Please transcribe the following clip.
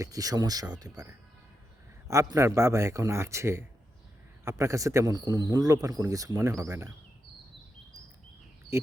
কি সমস্যা হতে পারে। আপনার বাবা এখন আছে, আপনার কাছে তেমন কোনো মূল্যবান কোনো কিছু মনে হবে না।